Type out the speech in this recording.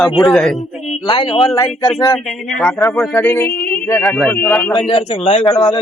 ભૂલી જાય. Line online કરશે ભાખરા પર ચડીને.